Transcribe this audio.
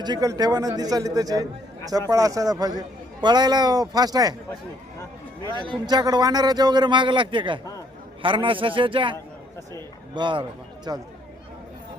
Physical ठेवणं दिसाली तशी चपळ असायला पाहिजे. पळायला फास्ट आहे. तुमच्याकडे वानराच्या वगैरे मागं लागते काय? हरणा सश्याच्या? बर बर, चालतं.